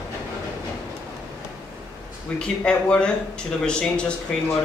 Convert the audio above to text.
We keep add water to the machine, just clean water.